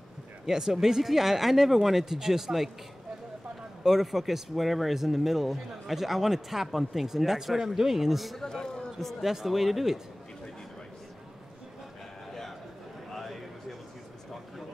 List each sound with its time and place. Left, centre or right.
0.5 s speech: centre
3.8 s speech: centre
8.4 s a man's voice: centre
9.2 s speech: centre
13.1 s a sound: centre